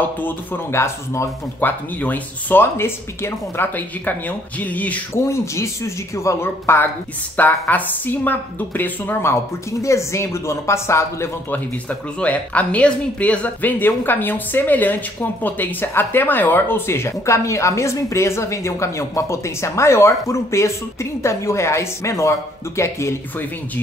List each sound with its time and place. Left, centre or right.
0.0 s speech: left
0.7 s speech: left
1.6 s speech: left
3.7 s speech: left
5.1 s speech: left
11.5 s speech: centre; by 23.1 s left